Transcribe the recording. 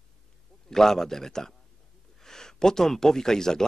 Glava 9. Potom povika iza.